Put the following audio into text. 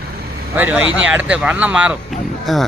വരും, ഇനി അടുത്ത് വണ്ണം മാറും. ആ.